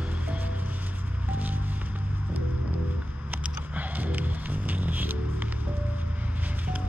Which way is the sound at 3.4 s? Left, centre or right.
Right.